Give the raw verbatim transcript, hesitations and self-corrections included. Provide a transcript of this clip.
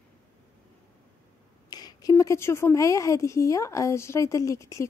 كما كتشوفوا معايا هذه هي الجريدة اللي قلت لكم.